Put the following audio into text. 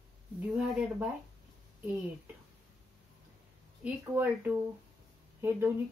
Divided by 8 equal to, हे दोन्ही.